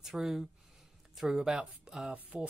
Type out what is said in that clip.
Through about 4